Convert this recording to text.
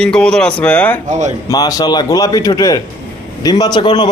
King কবুতর আছে ভাই, হ্যাঁ? হ্যাঁ ভাই। মাশাআল্লাহ, গোলাপি ঠোঁটের, ডিম বাচ্চা করানো।